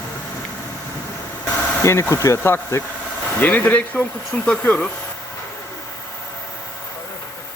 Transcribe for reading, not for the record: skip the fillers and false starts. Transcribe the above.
Yeni kutuya taktık. Yeni direksiyon kutusunu takıyoruz.